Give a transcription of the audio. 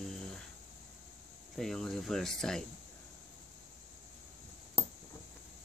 Ito yung reverse side.